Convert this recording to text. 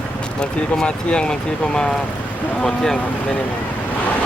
บางทีก็มาเที่ยงบางทีก็มาก่อนเที่ยงครับไม่ได้มา